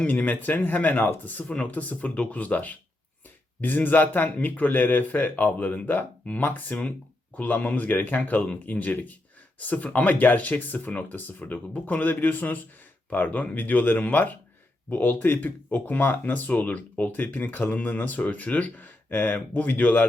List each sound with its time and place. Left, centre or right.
0.1 s speech: left